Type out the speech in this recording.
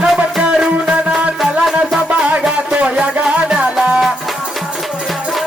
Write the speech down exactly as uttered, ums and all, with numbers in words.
करून नाचाला न सभागा तो या गाण्याला.